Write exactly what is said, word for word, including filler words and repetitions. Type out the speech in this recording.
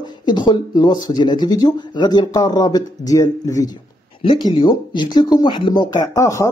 يدخل الوصف ديال هذا الفيديو غادي يلقى الرابط ديال الفيديو. لكن اليوم جبت لكم واحد الموقع آخر.